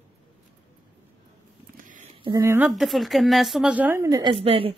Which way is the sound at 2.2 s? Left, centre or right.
Centre.